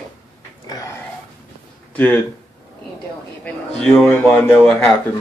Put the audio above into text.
Dude. You don't even You don't even want to know what happened.